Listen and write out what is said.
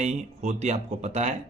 नहीं होती, आपको पता है।